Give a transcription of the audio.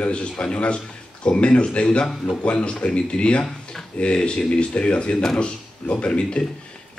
Españolas con menos deuda, lo cual nos permitiría, si el Ministerio de Hacienda nos lo permite,